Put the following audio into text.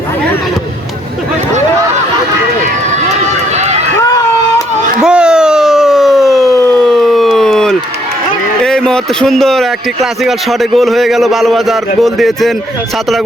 গোল! এই মুহূর্তে সুন্দর একটি ক্লাসিক্যাল শটে গোল হয়ে গেল। বালুবাজার গোল দিয়েছেন ছাত্রা।